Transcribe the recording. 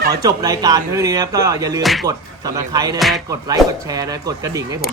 ขอจบรายการเท่านี้นะครับก็อย่าลืมกด subscribe นะ กดไลค์กดแชร์นะ กดกระดิ่งให้ผม